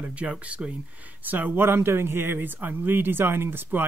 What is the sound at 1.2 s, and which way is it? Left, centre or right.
Speech, right.